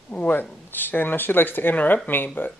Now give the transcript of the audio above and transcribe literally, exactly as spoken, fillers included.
What? I know she likes to interrupt me, but...